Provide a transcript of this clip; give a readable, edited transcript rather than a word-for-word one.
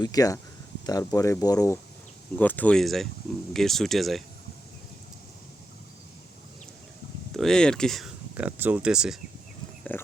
ঢুইকা তারপরে বড় গর্ত হয়ে যায়, গেট ছুটে যায়। তো এই আর কি কাজ চলতেছে।